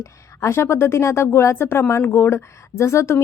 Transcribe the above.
अशा पद्धतीने आता गुळाचं प्रमाण गोड जसं तुम्ही